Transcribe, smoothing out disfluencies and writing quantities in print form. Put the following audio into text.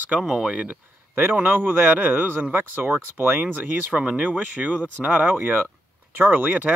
Scumoid. They don't know who that is, and Vexor explains that he's from a new issue that's not out yet. Charlie attacks